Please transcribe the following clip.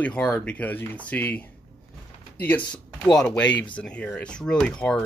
Really hard because you can see you get a lot of waves in here. It's really hard.